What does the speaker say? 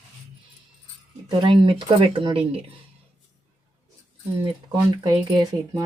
ಈ ಥರ ಹಿಂಗೆ ಮಿತ್ಕೋಬೇಕು ನೋಡಿ, ಹಿಂಗೆ ಮಿತ್ಕೊಂಡು ಕೈಗೆ ಇದು.